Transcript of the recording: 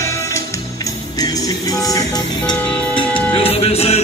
Deus te trouxe aqui. Deus abençoe.